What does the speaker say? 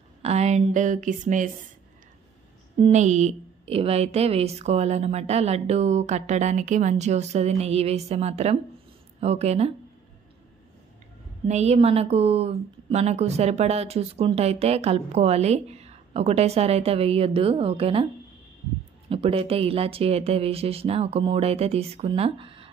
And కిస్మిస్, నెయ్యి ఇవైతే వేసుకోవాలన్నమాట. లడ్డు కట్టడానికి మంచిగా వస్తుంది నెయ్యి వేస్తే మాత్రం, ఓకేనా. నెయ్యి మనకు సరిపడా చూసుకుంటూ అయితే కలుపుకోవాలి, ఒకటేసారి అయితే వేయొద్దు, ఓకేనా. ఇప్పుడైతే ఇలాచీ అయితే వేసేసిన, ఒక 3 అయితే తీసుకున్నా.